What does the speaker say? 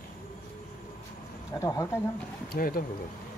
এটা হালকা ঝাল। হ্যাঁ, এটা হবে।